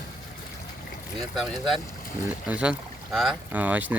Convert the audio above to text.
Ingat tama yan, San? Ano san? Ha? Oh, ayos na.